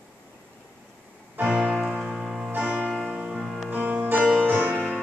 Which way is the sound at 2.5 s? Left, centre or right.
Right.